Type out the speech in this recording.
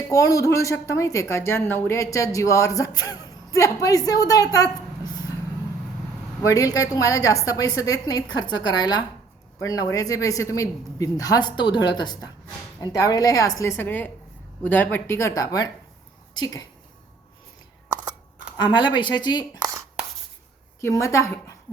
कोण उधळू शकतं माहिती आहे का? ज्या नवऱ्याच्या जीवावर जगतात त्या पैसे उधळतात. वडील काय तुम्हाला जास्त पैसे देत नाहीत खर्च करायला, पण नवऱ्याचे पैसे तुम्ही बिनधास्त उधळत असता आणि त्यावेळेला हे असले सगळे उधळपट्टी करता. पण ठीक आहे, आम्हाला पैशाची किंमत आहे.